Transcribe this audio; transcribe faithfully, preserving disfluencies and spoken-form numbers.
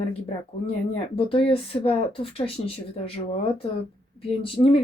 Energii braku. Nie, nie, bo to jest chyba, to wcześniej się wydarzyło, to pięć, nie.